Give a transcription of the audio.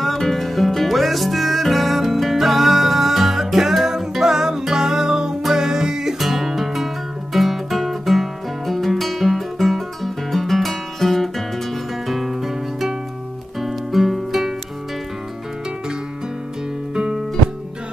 I'm wasted and I can't find my way home.